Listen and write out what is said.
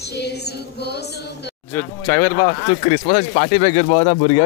Driver बा, तूं क्रिसमसाची party bag घेवन भोंवता भुरग्यां.